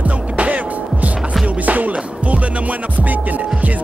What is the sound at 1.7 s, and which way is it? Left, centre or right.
Music, right.